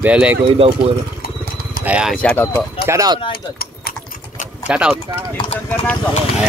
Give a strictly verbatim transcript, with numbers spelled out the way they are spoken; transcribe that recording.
Bele ko daw po. Ayan, shout out po. Shout out. Shout out. San Fernando. Ayan.